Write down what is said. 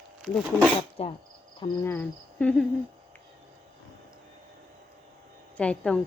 ลูกเพิ่งกลับจากทำงาน ใจตรง